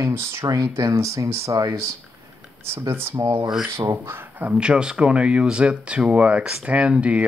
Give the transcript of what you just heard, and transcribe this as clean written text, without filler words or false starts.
Same strength and same size. It's a bit smaller, so I'm just gonna use it to extend the